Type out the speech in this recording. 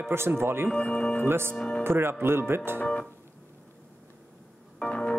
Percent volume. Let's put it up a little bit.